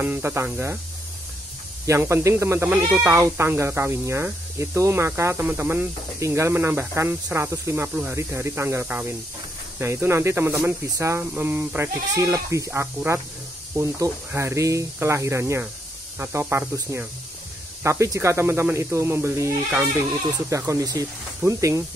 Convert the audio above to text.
Tetangga. Yang penting teman-teman itu tahu tanggal kawinnya, itu maka teman-teman tinggal menambahkan 150 hari dari tanggal kawin. Nah, itu nanti teman-teman bisa memprediksi lebih akurat untuk hari kelahirannya atau partusnya. Tapi jika teman-teman itu membeli kambing itu sudah kondisi bunting,